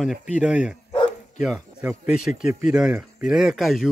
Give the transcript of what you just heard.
Piranha. Aqui, ó. Esse é o peixe aqui, é piranha. Piranha caju.